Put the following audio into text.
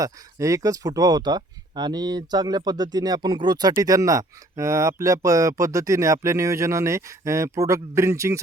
एकच फुटवा होता आणि चांगल्या पद्धतीने आपण ग्रोथसाठी त्यांना आपल्या पद्धतीने, आपल्या नियोजनाने प्रोडक्ट ड्रिंचिंग.